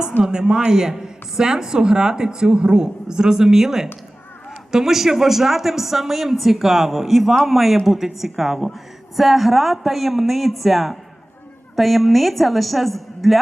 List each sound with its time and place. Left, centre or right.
0.2 s a man's voice: centre